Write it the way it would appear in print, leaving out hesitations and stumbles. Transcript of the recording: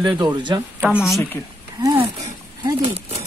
Doğrayacağım. Bak Tamam. Şu şekil. Hadi.